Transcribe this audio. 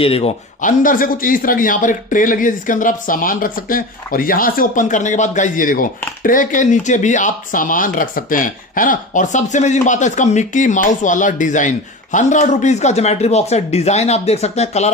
ये देखो अंदर से कुछ इस तरह की यहाँ पर एक ट्रे लगी है जिसके अंदर आप सामान रख सकते हैं। और यहां से ओपन करने के बाद गाइस ये देखो ट्रे के नीचे भी आप सामान रख सकते हैं, है ना। और सबसे अमेजिंग बात है इसका मिक्की माउस वाला डिजाइन। 100 रुपीज का ज्योमेट्री बॉक्स है, डिजाइन आप देख सकते हैं, कलर।